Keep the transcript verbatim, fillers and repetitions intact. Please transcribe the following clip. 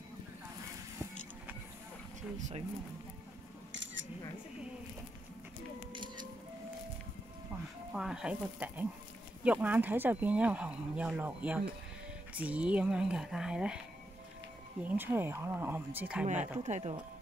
天水望。顏色嘅喎。哇！哇！喺個頂，肉眼睇就變又紅又綠又紫咁樣嘅，但係咧影出嚟可能我唔知睇唔睇到。都睇到。